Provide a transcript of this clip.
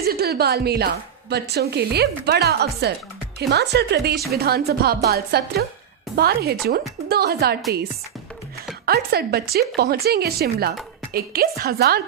Digital बाल मेला, बच्चों के लिए बड़ा अवसर। हिमाचल प्रदेश विधानसभा बाल सत्र 12 जून 2023। 68 बच्चे पहुंचेंगे शिमला, 21,000।